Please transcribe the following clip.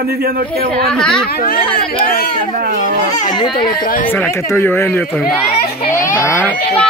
Diciendo qué bonito. ¿Será que es tuyo, Newton? Ah.